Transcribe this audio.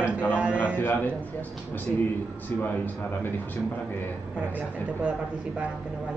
En cada una de las ciudades, pues sí vais a darle difusión para que la gente pueda participar aunque no vaya.